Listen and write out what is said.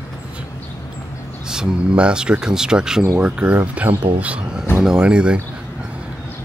Some master construction worker of temples. I don't know anything.